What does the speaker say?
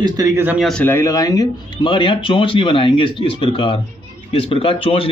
इस तरीके से हम यहाँ सिलाई लगाएंगे, मगर यहाँ चोंच नहीं बनाएंगे। इस प्रकार चोंच।